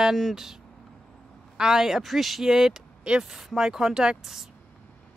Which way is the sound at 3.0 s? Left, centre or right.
Right.